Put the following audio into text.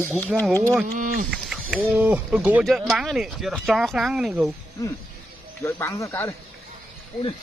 គ្រូមកគ្រូអើយ អូ គ្រូយកបាំងនេះចោខ្លាំងនេះគ្រូ យកបាំងទៅកើតអូនេះ។